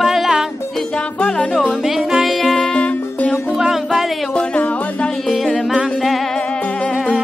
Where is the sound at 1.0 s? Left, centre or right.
Centre.